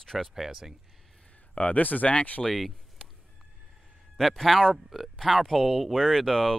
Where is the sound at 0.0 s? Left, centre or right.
Centre.